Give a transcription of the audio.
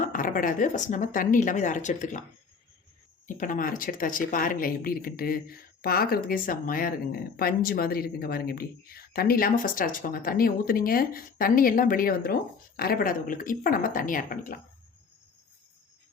அரைப்படாது. First நம்ம தண்ணி இல்லாமல் இதை அரைச்சி எடுத்துக்கலாம். இப்போ நம்ம அரைச்சி எடுத்தாச்சு. பாருங்களேன் எப்படி இருக்குன்ட்டு. பார்க்குறதுக்கே செம்மையாக இருக்குங்க. பஞ்சு மாதிரி இருக்குங்க. பாருங்க எப்படி. தண்ணி இல்லாமல் ஃபஸ்ட்டு அரைச்சிக்கோங்க. தண்ணியை ஊற்றுனீங்க தண்ணி எல்லாம் வெளியில் வந்துடும், அரைப்படாது உங்களுக்கு. இப்போ நம்ம தண்ணி ஆட் பண்ணிக்கலாம்.